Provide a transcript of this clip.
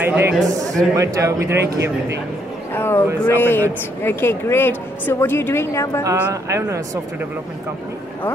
My legs, but with Reiki, everything Oh, great. Okay, great. So what are you doing now, Bhavesh? I own a software development company.